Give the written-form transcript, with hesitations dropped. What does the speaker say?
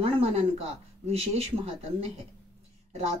मनन का विशेष महात्म्य है। रात।